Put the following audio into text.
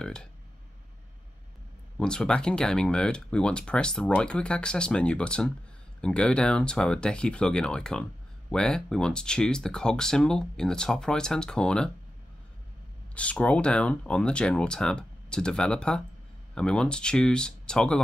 Once we're back in gaming mode, we want to press the right quick access menu button and go down to our Decky plugin icon, where we want to choose the cog symbol in the top right hand corner, scroll down on the general tab to developer, and we want to choose toggle.